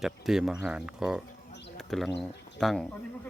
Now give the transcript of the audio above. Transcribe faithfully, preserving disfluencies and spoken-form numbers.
จัดเตรียมอาหารก็ กำลังตั้ง